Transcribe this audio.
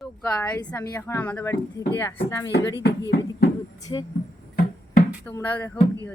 তো গাইস, আমি এখন আমাদের বাড়ি থেকে আসলাম। এই বাড়ি দেখি, এই বাড়িতে কি হচ্ছে, তোমরাও দেখো কি হচ্ছে।